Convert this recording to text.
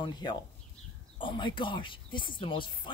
Hill. Oh my gosh, this is the most fun.